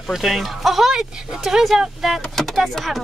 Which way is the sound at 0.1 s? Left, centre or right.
Centre.